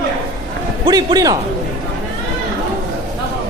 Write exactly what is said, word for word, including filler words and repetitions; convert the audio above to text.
புடி புடிண்ணா.